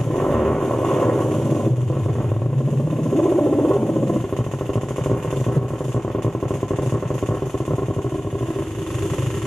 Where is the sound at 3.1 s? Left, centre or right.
Centre.